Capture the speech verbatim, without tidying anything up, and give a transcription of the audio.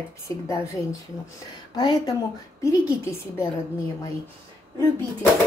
Всегда женщину. Поэтому берегите себя, родные мои, любите.